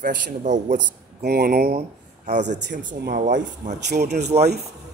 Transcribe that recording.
Confession about what's going on, how his attempts on my life, my children's life.